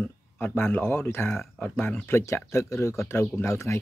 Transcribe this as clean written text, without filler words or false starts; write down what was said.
អត់បានល្អ ដូចថាអត់បានភ្លេចចាក់ទឹក ឬក៏ត្រូវកម្ដៅថ្ងៃ។